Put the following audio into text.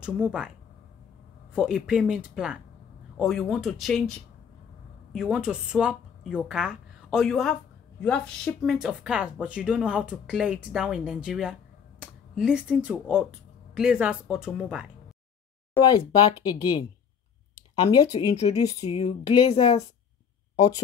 Automobile for a payment plan, or you want to change, you want to swap your car, or you have shipment of cars but you don't know how to clear it down in Nigeria. Listen to Glazers Automobile. Is back again. I'm here to introduce to you Glazers.